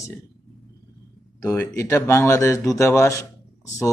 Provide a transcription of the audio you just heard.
তো এটা বাংলাদেশ দূতাবাস।